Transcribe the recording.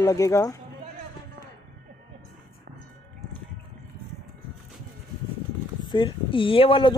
लगेगा। फिर ये वाला जो